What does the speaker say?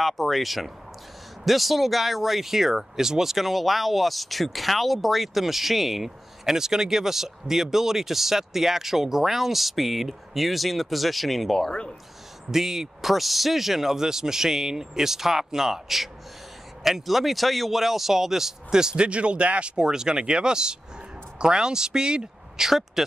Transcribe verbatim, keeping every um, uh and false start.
Operation. This little guy right here is what's gonna allow us to calibrate the machine, and it's gonna give us the ability to set the actual ground speed using the positioning bar. Really? The precision of this machine is top notch. And let me tell you what else all this, this digital dashboard is gonna give us. Ground speed, trip distance.